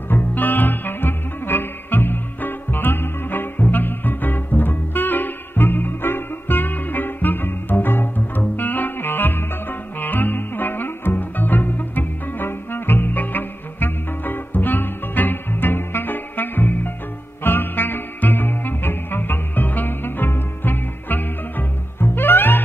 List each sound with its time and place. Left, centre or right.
0.2 s music: left